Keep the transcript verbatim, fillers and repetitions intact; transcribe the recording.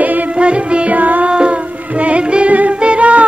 भर दिया है दिल तेरा।